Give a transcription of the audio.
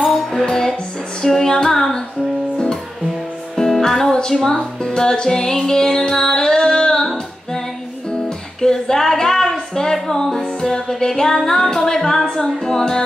Unless it's to your mama. I know what you want, but you ain't getting not a thing. 'Cause I got respect for myself. If you got none for me, find someone else.